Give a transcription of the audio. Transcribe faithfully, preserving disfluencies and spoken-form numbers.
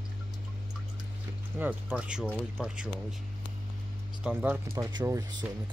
Ну, это парчевый, парчевый. Стандартный парчевый сомик.